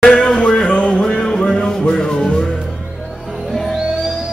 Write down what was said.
Well, well, well, well, well, well.